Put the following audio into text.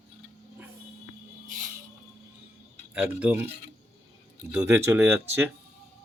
একদম দুধে চলে যাচ্ছে।